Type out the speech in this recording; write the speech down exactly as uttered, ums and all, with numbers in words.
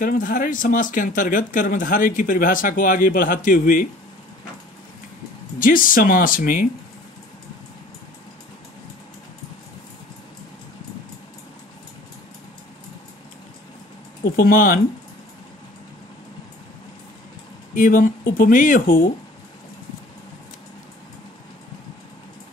कर्मधारय समास के अंतर्गत कर्मधारय की परिभाषा को आगे बढ़ाते हुए जिस समास में उपमान एवं उपमेय हो।